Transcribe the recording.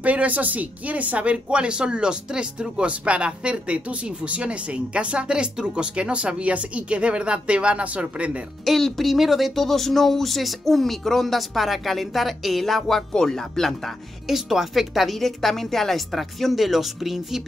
Pero eso sí, ¿quieres saber cuáles son los tres trucos para hacerte tus infusiones en casa? Tres trucos que no sabías y que de verdad te van a sorprender. El primero de todos, no uses un microondas para calentar el agua con la planta. Esto afecta directamente a la extracción de los principios